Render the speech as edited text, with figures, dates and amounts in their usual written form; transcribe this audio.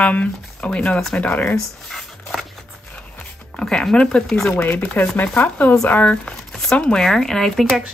Oh wait, no, that's my daughter's. Okay, I'm gonna put these away because my Popfills are somewhere, and I think